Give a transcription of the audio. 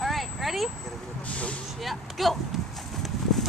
All right, ready? You gotta do it the coach. Yeah, go.